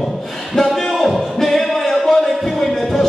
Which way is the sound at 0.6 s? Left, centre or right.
Centre.